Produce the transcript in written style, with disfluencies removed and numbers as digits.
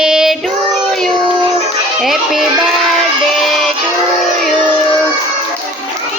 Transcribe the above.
To you, happy birthday to you.